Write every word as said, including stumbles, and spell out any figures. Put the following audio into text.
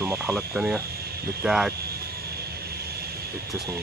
المرحلة التانية بتاعة التسمين.